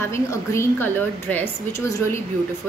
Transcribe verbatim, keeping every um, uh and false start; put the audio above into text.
Having a green colored dress which was really beautiful.